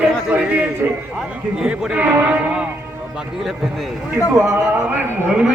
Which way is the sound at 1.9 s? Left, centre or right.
Right.